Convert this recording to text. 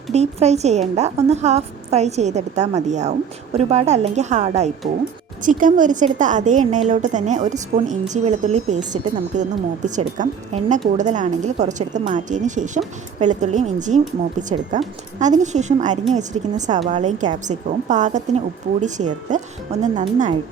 Deep fry ചെയ്യേണ്ട, ഒന്ന് half fry ചെയ്തെടുത്താൽ മതിയാവും. ഒരുപാട് അല്ലെങ്കിൽ ഹാർഡായി പോവും. ചിക്കൻ പൊരിച്ചെടുത്ത അതേ എണ്ണയിലോട്ട് തന്നെ ഒരു സ്പൂൺ ഇഞ്ചി വെളുത്തുള്ളി പേസ്റ്റ് ഇട്ട് നമുക്കിതൊന്ന് മൂപ്പിച്ചെടുക്കാം. എണ്ണ കൂടുതലാണെങ്കിൽ കുറച്ചെടുത്ത് മാറ്റിയതിന് ശേഷം വെളുത്തുള്ളിയും ഇഞ്ചിയും മൂപ്പിച്ചെടുക്കാം. അതിനുശേഷം അരിഞ്ഞു വെച്ചിരിക്കുന്ന സവാളയും ക്യാപ്സിക്കവും പാകത്തിന് ഉപ്പുകൂടി ചേർത്ത് ഒന്ന് നന്നായിട്ട്